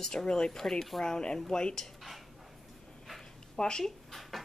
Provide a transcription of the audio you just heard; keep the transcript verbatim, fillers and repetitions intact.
Just a really pretty brown and white washi.